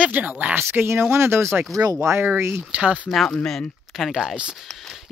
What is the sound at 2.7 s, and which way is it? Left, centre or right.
Speech, right.